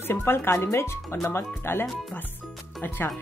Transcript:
Simple काली मिर्च और नमक डाला बस। अच्छा।